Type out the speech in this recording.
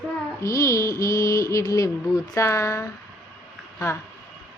E E इडलिंबूचा. हा.